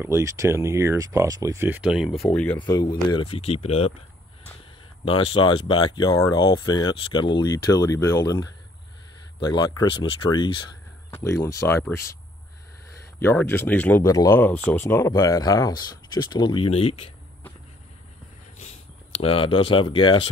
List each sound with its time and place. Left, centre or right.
0.0 s speech: centre
2.6 s speech: centre
5.0 s speech: left
13.2 s speech: centre
19.2 s speech: left